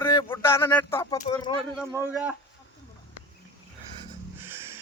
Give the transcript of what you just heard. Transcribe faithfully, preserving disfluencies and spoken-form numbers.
ಬುಡ್ಡಾನ net ತಾಪತ್ತದ್ರ ನೋಡ್ರಿ ನಮ್ಮ ಅವ್ಗ.